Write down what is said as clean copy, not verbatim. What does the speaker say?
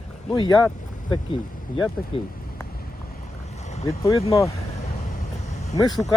Ну, я такий, я такий. Відповідно, ми шукаємо.